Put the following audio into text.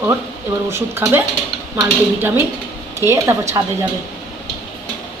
ওর এবার ওষুধ খাবে, মাল্টিভিটামিন খেয়ে তারপর ছাদে যাবে।